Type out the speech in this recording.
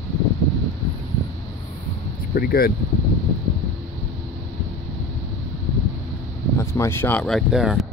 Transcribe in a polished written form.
It's pretty good. That's my shot right there.